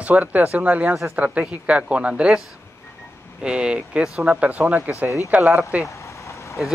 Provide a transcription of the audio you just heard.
Suerte de hacer una alianza estratégica con Andrés, que es una persona que se dedica al arte, es de